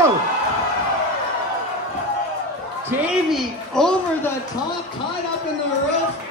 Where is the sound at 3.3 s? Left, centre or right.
Centre.